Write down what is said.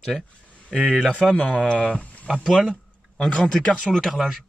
Tu sais, et la femme à poil, en grand écart sur le carrelage.